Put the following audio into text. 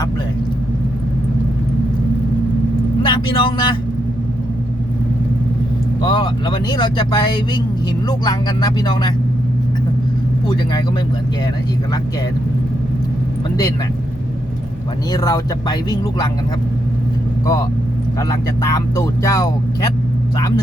บเลย นะพี่น้องนะ ก็แล้ววันนี้เราจะไปวิ่งหินลูกลังกันนะพี่น้องนะ พูดยังไงก็ไม่เหมือนแกนะเอกลักษณ์แก มันเด่นน่ะ วันนี้เราจะไปวิ่งลูกลังกันครับ ก็กำลังจะตามตูดเจ้าแคท